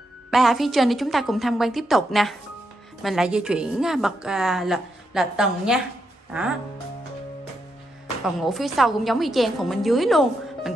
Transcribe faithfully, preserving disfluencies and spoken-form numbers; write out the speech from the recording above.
Ba phía trên thì chúng ta cùng tham quan tiếp tục nè. Mình lại di chuyển bậc à, là, là tầng nha. Đó. Phòng ngủ phía sau cũng giống y chang phòng bên dưới luôn. Mình.